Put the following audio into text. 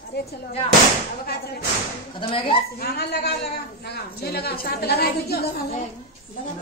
अरे चलो। जा अब का चलो। खत्म है क्या? हाँ, लगा लगा लगा, ये लगा, साथ लगा। लगा।